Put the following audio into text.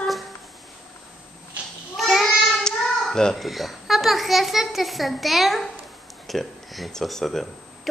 כן. לא, תודה. אבא, אחרי זה תסדר. כן, אני צריך לסדר.